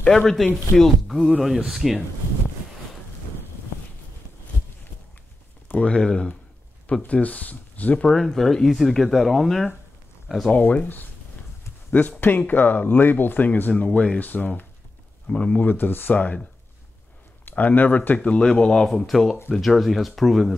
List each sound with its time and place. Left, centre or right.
0.1 s speech: centre
5.9 s speech: centre
7.1 s speech: left
8.1 s speech: centre
10.5 s speech: left
13.8 s speech: centre
14.2 s speech: left
15.6 s speech: left
17.5 s speech: left
18.4 s speech: centre
18.9 s speech: centre